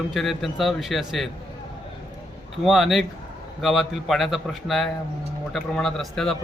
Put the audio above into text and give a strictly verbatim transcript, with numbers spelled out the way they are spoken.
कर्मचारी आहेत त्यांचा विषय असेल किंवा अनेक गावातील पाण्याचा प्रश्न आहे, मोठ्या प्रमाणात रस्त्याचा.